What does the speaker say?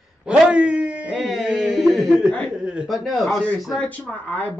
Hey! Hey. But no, I'll seriously. scratch my eyeball.